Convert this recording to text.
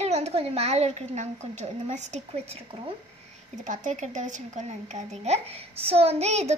வந்து கொஞ்சம் மேலே இருக்கிறது நாங்கள் கொஞ்சம் இந்த மாதிரி ஸ்டிக் வச்சுருக்குறோம். இது பற்ற வைக்கிறத வச்சுருக்கோம்னு நினைக்காதீங்க. ஸோ வந்து இது.